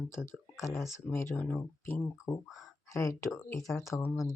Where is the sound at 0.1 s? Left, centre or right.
Left.